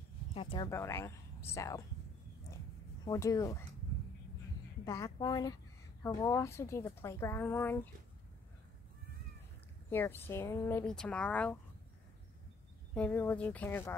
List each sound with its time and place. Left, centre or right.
0.3 s speech: left
0.7 s speech: centre
3.1 s speech: centre
4.8 s speech: centre
9.8 s speech: centre
12.9 s speech: centre